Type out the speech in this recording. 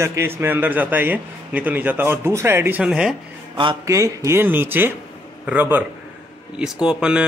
जाके इसमें अंदर जाता है ये, नहीं तो नहीं जाता। और दूसरा एडिशन है आपके ये नीचे रबर, इसको अपन